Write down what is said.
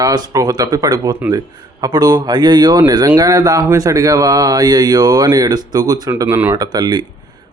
స్పృహ తప్పి పడిపోతుంది. అప్పుడు అయ్యయ్యో నిజంగానే దాహం వేసి అడిగావా, అయ్యయ్యో అని ఏడుస్తూ కూర్చుంటుంది అనమాట తల్లి.